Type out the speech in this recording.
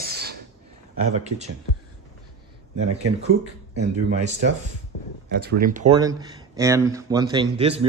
I have a kitchen. Then I can cook and do my stuff. That's really important. And one thing, this